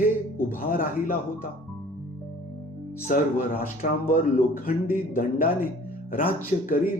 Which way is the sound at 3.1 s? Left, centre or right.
Left.